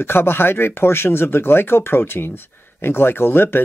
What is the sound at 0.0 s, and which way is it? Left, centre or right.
Speech, left.